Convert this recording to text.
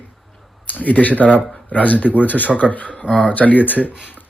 এই দেশে তারা রাজনীতি করেছে, সরকার চালিয়েছে।